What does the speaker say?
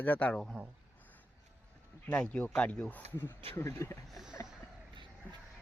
જતા રહો. હો, ના ગયો કાઢ્યો.